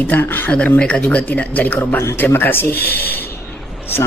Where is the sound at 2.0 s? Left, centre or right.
Left.